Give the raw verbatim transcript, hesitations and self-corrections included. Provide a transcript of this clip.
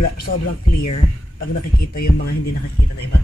Sobrang clear pag nakikita yung mga hindi nakikita na ibang.